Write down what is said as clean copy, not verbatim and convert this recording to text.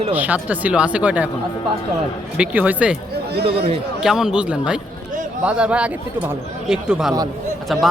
সাতটা ছিল, আছে কয়টা এখন? আছে পাঁচটা ভাই। বিক্রি হয়েছে? দুটো করে। কেমন বুঝলেন ভাই? বাজার ভাই আগের থেকে একটু ভালো। একটু ভালো। আচ্ছা।